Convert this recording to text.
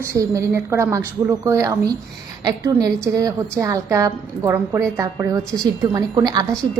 সেই ম্যারিনেট করা মাংসগুলোকে আমি একটু নেড়েচেড়ে হচ্ছে হালকা গরম করে তারপরে হচ্ছে সিদ্ধ, মানে কোনো আধা সিদ্ধ।